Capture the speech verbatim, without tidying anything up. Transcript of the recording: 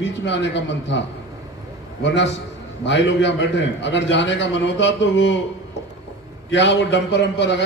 बीच में आने का मन था, वरना भाई लोग यहाँ बैठे हैं, अगर जाने का मन होता तो वो क्या वो डंपर वम्पर अगर।